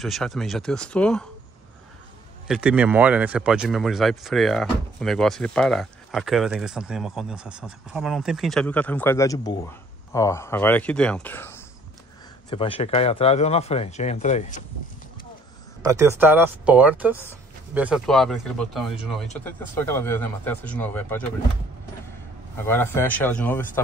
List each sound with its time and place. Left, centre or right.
0.0 s speech: centre
2.4 s speech: centre; by 14.6 s left
15.8 s speech: centre
22.7 s speech: centre